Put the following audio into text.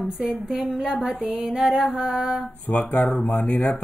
सिद्धिं लभते नरः। स्वकर्मनिरतः।